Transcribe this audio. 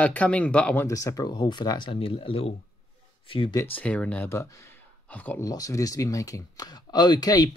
Coming, but I won't do a separate haul for that. It's only a little few bits here and there, but I've got lots of videos to be making. Okay.